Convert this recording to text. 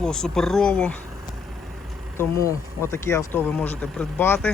Суперово. Тому отаке авто ви можете придбати.